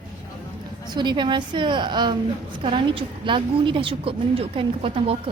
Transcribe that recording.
So DFM rasa sekarang ni cukup, lagu ni dah cukup menunjukkan kekuatan vokal.